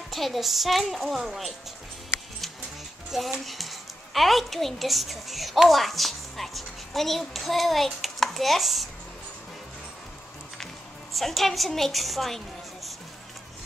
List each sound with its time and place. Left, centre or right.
0.1 s a child's voice: centre
3.1 s a woman's voice: centre
11.1 s a child's voice: centre